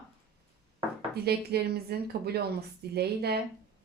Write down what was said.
Dileklerimizin kabul olması dileğiyle.